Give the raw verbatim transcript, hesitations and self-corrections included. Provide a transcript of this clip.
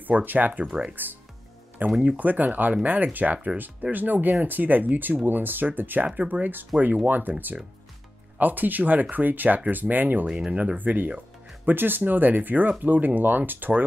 Before chapter breaks. And when you click on automatic chapters, there's no guarantee that YouTube will insert the chapter breaks where you want them to. I'll teach you how to create chapters manually in another video, but just know that if you're uploading long tutorial